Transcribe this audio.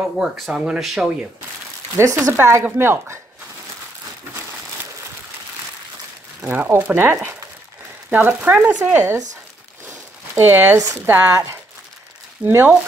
It works, so I'm going to show you. This is a bag of milk. I'm going to open it. Now the premise is that milk